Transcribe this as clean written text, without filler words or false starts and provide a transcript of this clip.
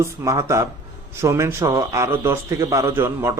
মাহতাব, সোমেন সহ আরও 10 থেকে 12 জন মোটর।